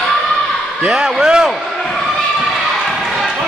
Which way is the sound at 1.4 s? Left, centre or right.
Centre.